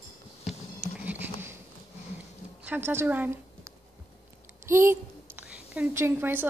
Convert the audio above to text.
That's a rhyme. He can drink my.